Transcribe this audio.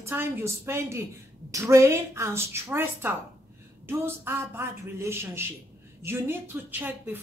Time you spending drained and stressed out. Those are bad relationships. You need to check before.